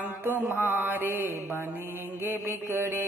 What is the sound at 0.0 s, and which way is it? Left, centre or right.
Mantra, right.